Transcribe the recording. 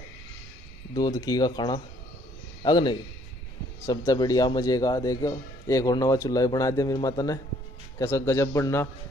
दूध घी का खाना, अगर नहीं सबसे बढ़िया मजे का। देखो एक और नवा चूल्हा भी बना दिया मेरी माता ने, कैसा गजब बनना।